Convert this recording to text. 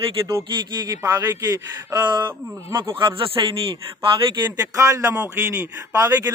کې دوکې کیږي، په هغې کې ځمکو قبضه صحیح نی، په هغې کې انتقال د موقع نی، په هغې کې.